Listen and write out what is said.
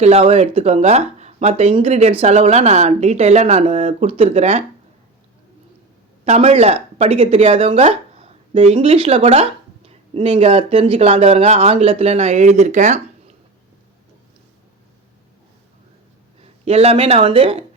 கிலோவோ எடுத்துக்கோங்க. மற்ற இன்க்ரீடியன்ட்ஸ் அளவுலாம் நான் டீட்டெயிலாக நான் கொடுத்துருக்குறேன். தமிழில் படிக்க தெரியாதவங்க இந்த இங்கிலீஷில் கூட நீங்கள் தெரிஞ்சுக்கலாம். அந்த பாருங்க, ஆங்கிலத்தில் நான் எழுதியிருக்கேன். எல்லாமே நான் வந்து.